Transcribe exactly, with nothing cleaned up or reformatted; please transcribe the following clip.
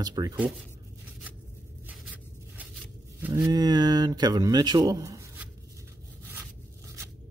That's pretty cool. And Kevin Mitchell.